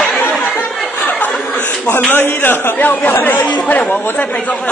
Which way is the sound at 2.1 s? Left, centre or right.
Left.